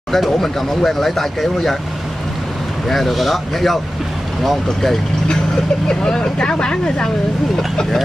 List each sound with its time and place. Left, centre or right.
0.1 s speech: centre
2.9 s speech: centre
5.9 s speech: centre